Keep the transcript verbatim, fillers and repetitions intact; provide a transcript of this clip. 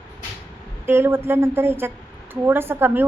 तेल ओतल्यानंतर ह्याच्यात थोडंसं कमी.